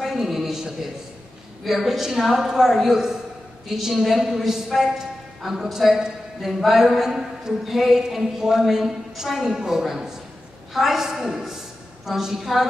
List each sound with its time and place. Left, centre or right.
0.0 s a man's voice: centre